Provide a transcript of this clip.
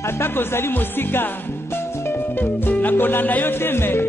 Atako ozali mosika, nakolanda yo te me.